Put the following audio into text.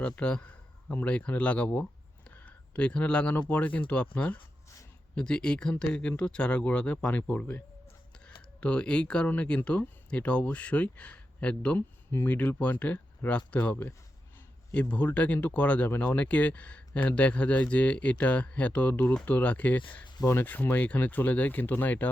চারাটা আমরা এখানে লাগাবো। তো এখানে লাগানোর পরে কিন্তু আপনার যে এইখান থেকে কিন্তু চারার গোড়াতে পানি পড়বে। তো এই কারণে কিন্তু এটা অবশ্যই একদম মিডল পয়েন্টে রাখতে হবে। এই ভুলটা কিন্তু করা যাবে না। অনেকে দেখা যায় যে এটা এত দূরত্ব রাখে বা অনেক সময় এখানে চলে যায়, কিন্তু না, এটা।